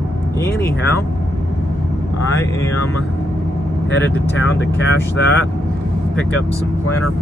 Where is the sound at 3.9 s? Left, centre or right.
Left.